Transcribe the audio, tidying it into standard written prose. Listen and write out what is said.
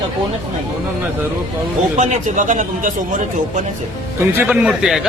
कोणच नाही. ओपनच आहे, बघा ना, तुमच्या समोरच ओपनच आहे. तुमची पण मूर्ती आहे का?